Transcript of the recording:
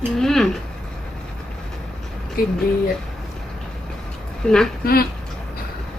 กลิ่นดีอ่ะ นะ อืม